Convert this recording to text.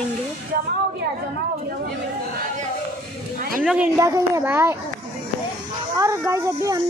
जमा हो गया, जमा हो गया। हम लोग इंडिया के ही हैं भाई। और गाइस अभी हम।